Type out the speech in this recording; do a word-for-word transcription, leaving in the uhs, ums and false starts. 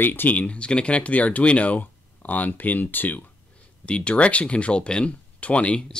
eighteen is gonna connect to the Arduino on pin two. The direction control pin, twenty, is